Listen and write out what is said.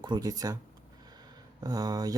Крутяться.